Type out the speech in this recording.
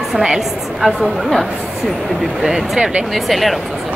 Som helst. Alltså hon var superduper trevlig. Hon är ju säljare också så.